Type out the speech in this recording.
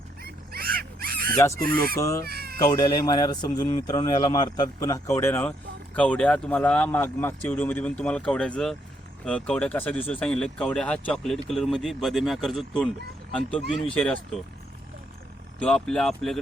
जास्त करून लोक कवड्यालाही मारणार समजून मित्रांनो याला मारतात, पण हा कवड्या नाव कवड्या तुम्हाला मागच्या व्हिडिओमध्ये पण तुम्हाला कवड्या कसा दिसतो सांगितलं. कवड्या हा चॉकलेट कलरमध्ये बदामी आकाराचं तोंड आणि तो बिनविषारी असतो. तो आपल्याकडे.